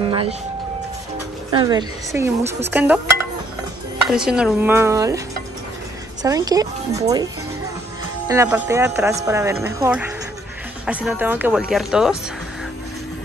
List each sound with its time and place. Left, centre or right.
0.0 s vehicle: centre
1.5 s speech: centre
4.1 s speech: centre
6.2 s speech: centre
8.3 s speech: centre